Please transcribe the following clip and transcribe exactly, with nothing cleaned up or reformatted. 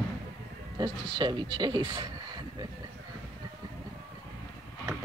That's the Chevy Chase.